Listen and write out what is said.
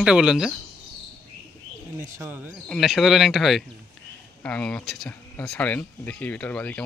বললেন যে নেশা দলের ন্যাংটা হয়। আচ্ছা আচ্ছা, ছাড়েন দেখি এটার বাজি কেমন।